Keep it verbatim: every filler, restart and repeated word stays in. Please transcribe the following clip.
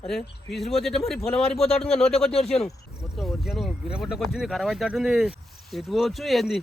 అరే పీసులు పోతే మరి పొలం మారిపోతాడు. నోట్లోకి వచ్చిన వర్షాను మొత్తం వర్షాను బిరబొట్లోకి వచ్చింది, ఖరాబ్ అవుతుంది. ఎటు పోవచ్చు ఏంది?